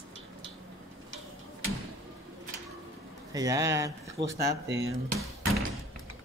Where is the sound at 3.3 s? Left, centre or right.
Centre.